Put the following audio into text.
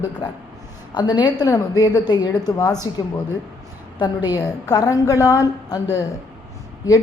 கொடுக்கிறார். அந்த நேரத்தில் நம்ம வேதத்தை எடுத்து வாசிக்கும்போது தன்னுடைய கரங்களால் அந்த